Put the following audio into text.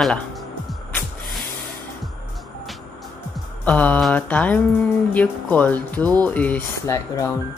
Lah. Time dia call tu is like around.